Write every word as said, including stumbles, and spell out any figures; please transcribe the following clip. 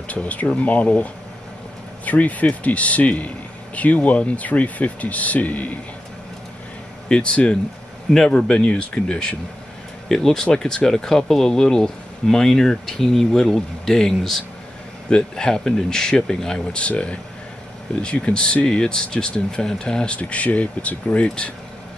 Toaster model three fifty C, Q one three fifty C. It's in never been used condition. It looks like it's got a couple of little minor teeny little dings that happened in shipping, I would say. But as you can see, it's just in fantastic shape. It's a great